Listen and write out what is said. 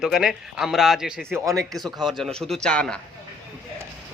দোকানে আমরা আজ এসেছি অনেক কিছু খাওয়ার জন্য, শুধু চা না।